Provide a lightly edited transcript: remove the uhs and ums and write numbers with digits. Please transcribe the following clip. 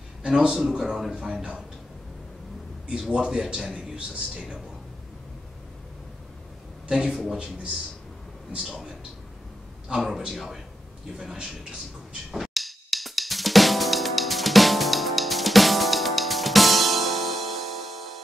And also look around and find out, is what they are telling you sustainable? Thank you for watching this installment. I'm Robert Yawe, your financial literacy coach.